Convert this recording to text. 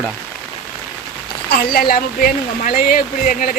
அல்ல இல்லாமல் பேணுங்க. மழையே இப்படி எங்களுக்கு.